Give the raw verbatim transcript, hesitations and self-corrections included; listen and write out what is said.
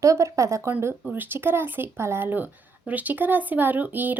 October పదకొండు వృశ్చిక రాశి ఫలాలు. వృశ్చిక రాశి వారు ఈ